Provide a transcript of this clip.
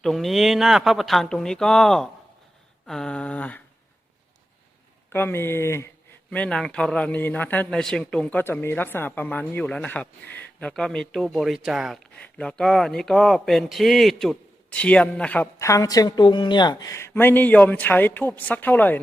ตรงนี้หน้าพระประธานตรงนี้ก็มีแม่นางธรณีเนาะถ้าในเชียงตุงก็จะมีลักษณะประมาณนี้อยู่แล้วนะครับ แล้วก็มีตู้บริจาค แล้วก็นี้ก็เป็นที่จุดเทียนนะครับ ทางเชียงตุงเนี่ยไม่นิยมใช้ธูปสักเท่าไหร่